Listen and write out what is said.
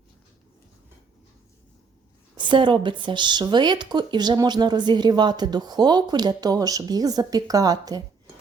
Все робиться швидко і вже можна розігрівати духовку для того, щоб їх запікати.